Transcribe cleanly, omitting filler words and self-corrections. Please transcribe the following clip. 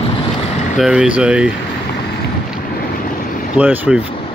There is a place we've